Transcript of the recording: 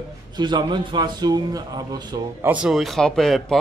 Zusammenfassung, aber so. Also ich habe